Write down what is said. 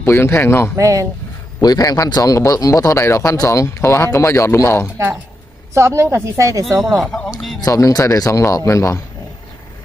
ปุ๋ยมันแพงเนาะ แม่น ปุ๋ยแพง1,200ก็บ่เท่าใดดอก1,200เพราะว่าฮักก็มาหยอดหลุมเอา ก็สอบหนึงก็สิใส่ได้สองรอบ สอบหนึงใส่ได้สองรอบแม่นบ่